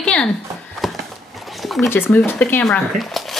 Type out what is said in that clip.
Again, we just moved the camera. Okay.